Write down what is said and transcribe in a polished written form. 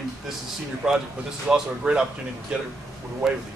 This is a senior project, but this is also a great opportunity to get away with the